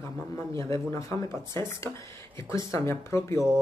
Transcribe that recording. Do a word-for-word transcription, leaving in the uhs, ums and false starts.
Mamma mia, avevo una fame pazzesca e questa mi ha proprio.